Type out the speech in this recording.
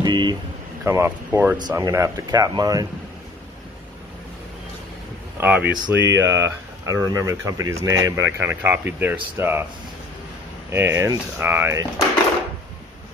Come off the ports. I'm gonna have to cap mine. Obviously, I don't remember the company's name, but I kind of copied their stuff. And I